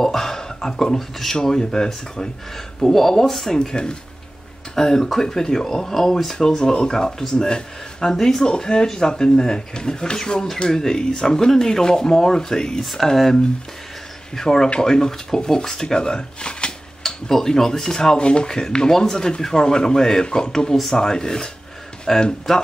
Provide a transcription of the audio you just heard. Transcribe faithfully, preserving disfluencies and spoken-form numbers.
I've got nothing to show you basically. But what I was thinking, um, a quick video always fills a little gap, doesn't it? And these little pages I've been making, if I just run through these, I'm gonna need a lot more of these um, before I've got enough to put books together. But you know, this is how they're looking. The ones I did before I went away have got double-sided. Um, that